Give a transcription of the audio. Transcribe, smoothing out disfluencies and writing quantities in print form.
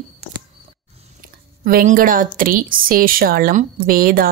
Venkatadri, Seshalam,